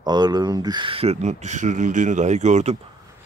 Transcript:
Ağırlığının düşürüldüğünü dahi gördüm.